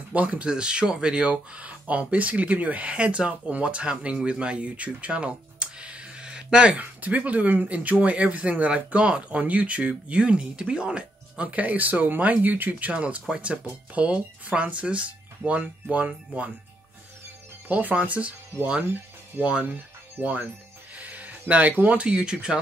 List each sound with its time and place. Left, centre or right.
0.1 s speech: right
17.6 s speech: right
19.4 s speech: centre
20.2 s speech: right
20.9 s a sound: right
22.0 s speech: centre